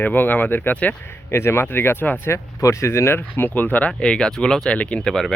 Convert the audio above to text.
এবং আমাদের কাছে এই যে মাতৃ গাছও আছে ফোর সিজনের মুকুল ধরা, এই গাছগুলোও চাইলে কিনতে পারবেন।